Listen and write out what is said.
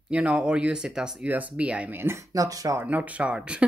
You know, or use it as USB, I mean. Not charge, not charge.